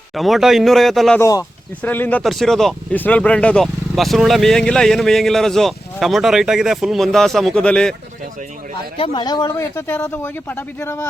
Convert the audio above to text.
Tomato 250 ಅಲ್ಲ ಅದು, ಇಸ್ರೇಲಿಂದ ತರಿಸಿರೋದು, Israel brand ಅದು. ಬಸನುಳ್ಳ ಮೇಯಂಗಿಲ್ಲ, ಏನು ಮೇಯಂಗಿಲ್ಲ ರಜು. ಟೊಮೊಟೊ ರೈಟ್ ಆಗಿದೆ, ಫುಲ್ ಮಂದಹಾಸ ಮುಖದಲ್ಲಿ. ಅದಕ್ಕೆ ಮಳೆ ಒಳಗೂ ಇರ್ತತೆ ಇರೋದು, ಹೋಗಿ ಪಟ ಬಿದ್ದಿರವ.